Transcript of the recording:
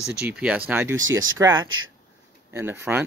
The GPS. Now I do see a scratch in the front.